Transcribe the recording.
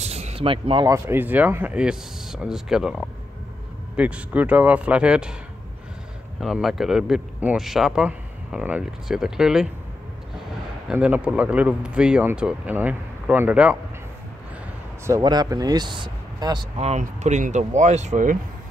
To make my life easier is I just get a big screwdriver, flathead, and I make it a bit more sharper. I don't know if you can see that clearly. And then I put like a little V onto it, you know, grind it out. So what happened is, as I'm putting the wires through,